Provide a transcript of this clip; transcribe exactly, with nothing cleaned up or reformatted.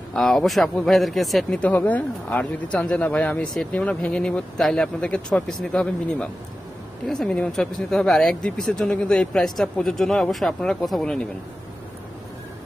অবশ্যই আপু ভাইদেরকে সেট নিতে হবে। আর যদি চান যে না ভাই আমি সেট নিব না ভেঙে নিব, তাইলে আপনাদেরকে ছয় পিস নিতে হবে মিনিমাম, ঠিক আছে? মিনিমাম ছয় পিস নিতে হবে। আর এক দুই পিসের জন্য কিন্তু এই প্রাইসটা প্রযোজ্য নয়, অবশ্যই আপনারা কথা বলে নেবেন।